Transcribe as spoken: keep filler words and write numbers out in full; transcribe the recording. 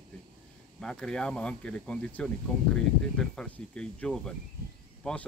Ma creiamo anche le condizioni concrete per far sì che i giovani possano